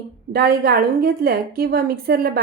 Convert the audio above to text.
डाळी गाळून घेतल्या किंवा मिक्सरला.